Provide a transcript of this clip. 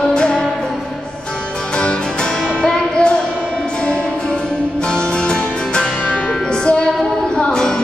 Back up trees, 700.